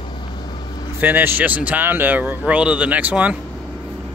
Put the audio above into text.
Finish just in time to roll to the next one.